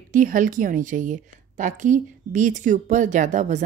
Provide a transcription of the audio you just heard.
मिट्टी हल्की होनी चाहिए ताकि बीज के ऊपर ज़्यादा वज़न।